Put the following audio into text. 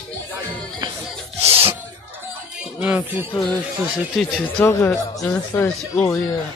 Znači, to je što se tiče toga, za sledeći, o je.